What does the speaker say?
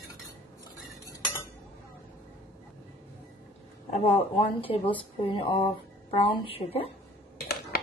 About 1 tablespoon of brown sugar.